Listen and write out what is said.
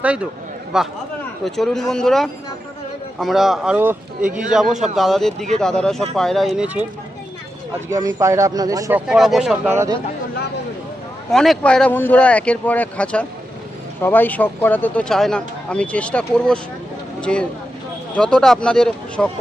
তাই তো, বাহ। তো চলুন বন্ধুরা, আমরা আরও এগিয়ে যাব সব দাদাদের দিকে। দাদারা সব পায়রা এনেছে। আজকে আমি পায়রা আপনাদের শখ করাবো সব দাদাদের। অনেক পায়রা বন্ধুরা, একের পর এক খাঁচা। সবাই শখ করাতে তো চায় না, আমি চেষ্টা করব যে যতটা আপনাদের শখ।